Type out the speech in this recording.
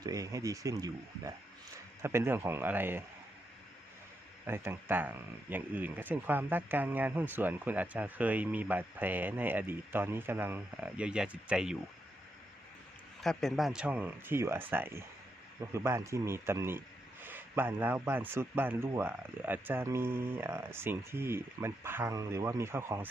ตัวเองให้ดีขึ้นอยู่นะ ถ้าเป็นเรื่องของอะไร อะไรต่างๆ อย่างอื่นก็เช่นความรักการงานหุ้นส่วน คุณอาจจะเคยมีบาดแผลในอดีตตอนนี้กำลังเยียวยาจิตใจอยู่ ถ้าเป็นบ้านช่องที่อยู่อาศัย ก็คือบ้านที่มีตำหนิ บ้านร้าวบ้านทรุดบ้านรั่ว หรืออาจจะมีสิ่งที่มันพังหรือว่ามีข้าวของ